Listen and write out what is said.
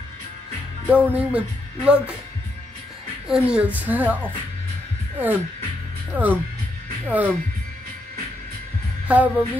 Don't even look in yourself and have a